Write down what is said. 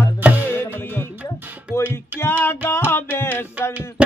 तेरी, कोई क्या गावे।